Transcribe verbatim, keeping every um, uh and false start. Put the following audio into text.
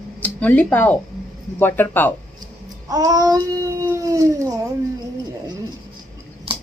Only pav, butter pav.